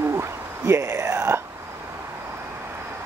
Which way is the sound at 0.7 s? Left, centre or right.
Right.